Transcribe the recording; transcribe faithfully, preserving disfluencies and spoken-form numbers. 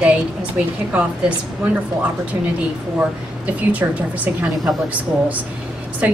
As we kick off this wonderful opportunity for the future of Jefferson County Public Schools. So.